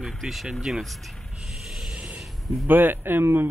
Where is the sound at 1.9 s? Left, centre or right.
Right.